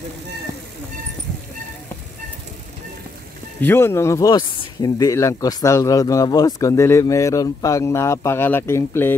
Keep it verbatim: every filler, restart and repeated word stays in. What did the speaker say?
Yun mga boss, hindi lang coastal road mga boss, kundi meron pang napakalaking play.